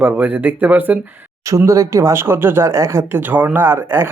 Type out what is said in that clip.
পারবো। এই যে দেখতে পাচ্ছেন সুন্দর একটি ভাস্কর্য, যার এক হাতে ঝর্ণা আর এক